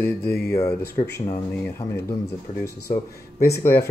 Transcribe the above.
The description on the how many lumens it produces. So basically, after